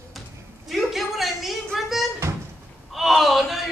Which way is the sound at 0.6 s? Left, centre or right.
Centre.